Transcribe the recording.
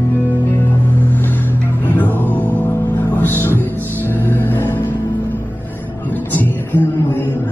No, oh Switzerland, you've taken away.